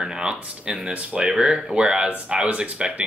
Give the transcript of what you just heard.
Pronounced in this flavor, whereas I was expecting